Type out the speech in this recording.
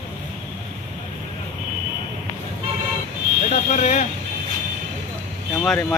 Light of कर रे। हमारे।